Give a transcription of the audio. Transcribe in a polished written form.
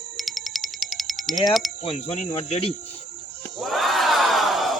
લે, આ 500ની નોટ જડી.